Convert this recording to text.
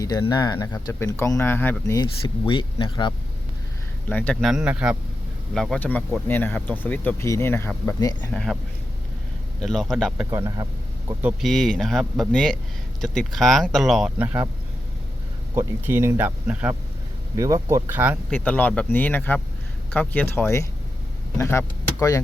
เดินหน้านะครับ จะเป็นกล้องหน้าให้แบบนี้ 10 วินะครับ หลังจากนั้นนะครับ เราก็จะมากดเนี่ยนะครับ ตรงสวิตช์ตัว P นี่นะครับ แบบนี้นะครับ เดี๋ยวรอเขาดับไปก่อนนะครับ กดตัว P นะครับ แบบนี้จะติดค้างตลอดนะครับ กดอีกทีหนึ่งดับนะครับ หรือว่ากดค้างติดตลอดแบบนี้นะครับ เข้าเกียร์ถอยนะครับ ก็ยัง